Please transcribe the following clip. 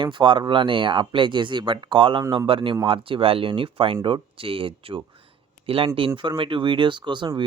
ఫార్ములాని apply చేసి but కాలం నెంబర్ని మార్చి వాల్యూని ఫైండ్ అవుట్ చేయొచ్చు. ఇలాంటి ఇన్ఫర్మేటివ్ వీడియోస్ కోసం.